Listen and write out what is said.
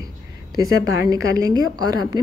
तो इसे बाहर निकाल लेंगे और अपने।